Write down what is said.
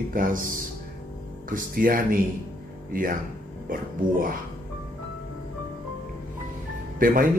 Komunitas Kristiani yang berbuah. Tema ini